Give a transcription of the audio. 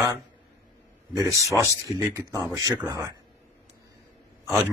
मेरे स्वास्थ्य के लिए कितना आवश्यक रहा है। आज।